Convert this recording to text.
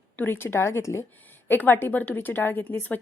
तुरीची डाळ घेतली. एक वाटीभर तुरीची डाळ घेतली, स्वच्छ.